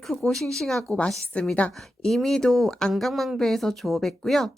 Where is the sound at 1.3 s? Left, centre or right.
Left.